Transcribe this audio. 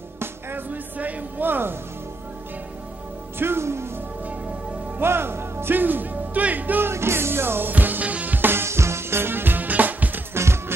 As we say, 1, 2, 1, 2, 3. Do it again, y'all.